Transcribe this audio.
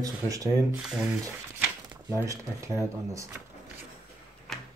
Zu verstehen und leicht erklärt alles.